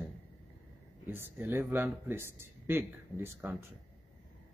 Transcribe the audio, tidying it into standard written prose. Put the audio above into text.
Is a reverend priest, big in this country.